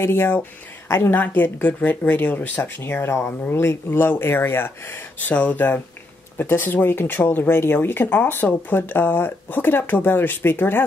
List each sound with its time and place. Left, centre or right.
0.0 s speech: left